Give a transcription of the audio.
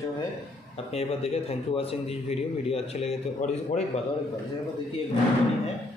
जो है आप यहाँ पर देखिए। Thank you watching this video. Video अच्छे लगे तो और एक बात यहाँ पर देखिए एक बालकनी है।